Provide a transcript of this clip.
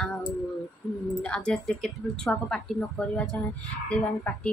ଆଉ କେତେବେଳେ ଛୁଆକୁ ପାଟି ନ କରିବା ଚାହେଁ, ତେବେ ଆମେ ପାଟି।